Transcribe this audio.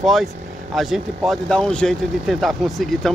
Foz, a gente pode dar um jeito de tentar conseguir também.